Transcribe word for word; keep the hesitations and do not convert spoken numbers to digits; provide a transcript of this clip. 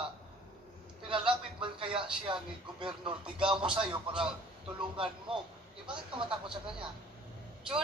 Pinalapit man kaya siya ni Gobernador Degamo sa'yo para tulungan mo. Eh, bakit ka matakot sa kanya?